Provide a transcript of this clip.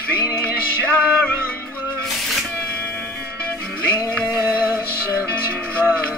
Finish our own work. Listen to my.